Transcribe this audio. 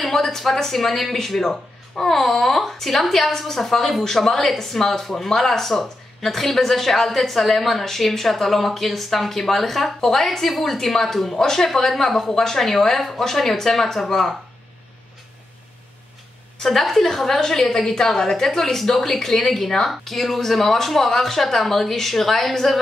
ללמוד את שפת הסימנים בשבילו. או, צילמתי ארס בספארי והוא שבר לי את הסמארטפון, מה לעשות? נתחיל בזה שאל תצלם אנשים שאתה לא מכיר סתם כי בא לך. הוריי הציבו אולטימטום, או שאפרד מהבחורה שאני אוהב, או שאני יוצא מהצבא. סדקתי לחבר שלי את הגיטרה, לתת לו לסדוק לי כלי נגינה? כאילו זה ממש מוערך שאתה מרגיש רע עם זה.